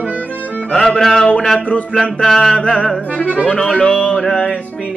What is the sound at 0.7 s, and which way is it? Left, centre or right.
Male singing, centre.